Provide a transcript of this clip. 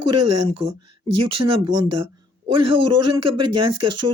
Куриленко, дівчина Бонда, Ольга Уроженка Бердянська, що